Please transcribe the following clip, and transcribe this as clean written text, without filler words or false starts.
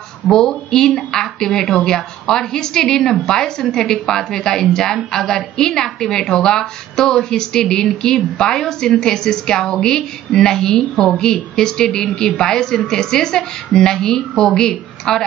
वो इनएक्टिवेट हो गया। और histidine biosynthetic pathway का एंजाइम अगर इनएक्टिवेट होगा तो हिस्टिडीन की बायोसिंथेसिस क्या होगी? नहीं होगी। हिस्टिडीन की बायोसिंथेसिस नहीं होगी। और